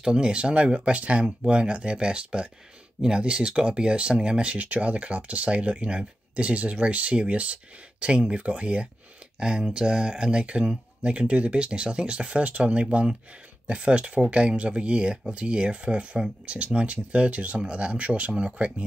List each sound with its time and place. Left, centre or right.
0.0 s speech: right
9.4 s speech: centre